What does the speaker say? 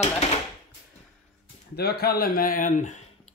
Dödkalle med en.